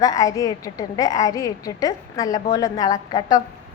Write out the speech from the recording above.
അരി ഇട്ടിട്ടുണ്ട്. അരി ഇട്ടിട്ട് നല്ലപോലെ ഒന്ന് ഇളക്കുക കേട്ടോ.